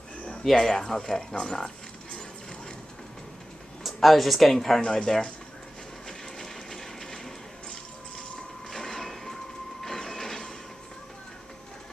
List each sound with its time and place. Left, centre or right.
0.6 s speech: centre
3.8 s speech: centre
6.0 s a sound: centre
8.6 s train: centre